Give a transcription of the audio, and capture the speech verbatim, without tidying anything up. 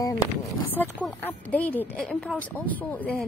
خصها تكون updated. It empowers also.